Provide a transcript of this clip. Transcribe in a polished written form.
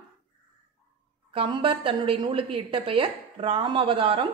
கம்பர் தன்னுடைய நூலுக்கு இட்ட பெயர் ராமவதாரம்.